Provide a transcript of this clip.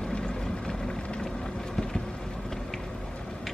(no speech)